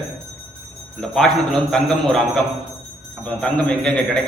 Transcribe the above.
இந்த பாஷணத்தில் வந்து தங்கம் ஒரு அங்கம். அப்போ அந்த தங்கம் எங்கெங்கே கிடைக்கும்?